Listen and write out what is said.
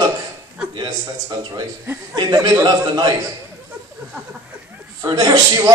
Yes, that's spelled right. In the middle of the night. For there she was.